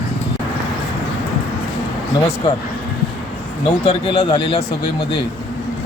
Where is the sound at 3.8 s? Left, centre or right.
Left.